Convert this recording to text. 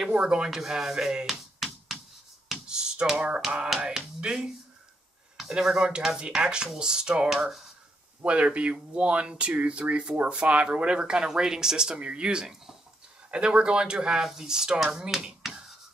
We're going to have a star ID, and then we're going to have the actual star, whether it be 1, 2, 3, 4, 5, or whatever kind of rating system you're using. And then we're going to have the star meaning.